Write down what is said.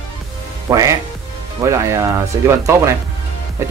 Khỏe với lại xử lý banh tốt anh em.